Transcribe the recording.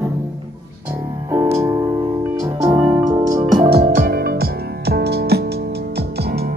(no speech)